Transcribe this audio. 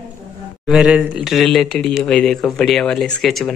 मेरे रिलेटेड ये भाई देखो बढ़िया वाले स्केच बना।